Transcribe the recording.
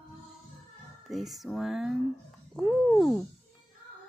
This one. Ooh!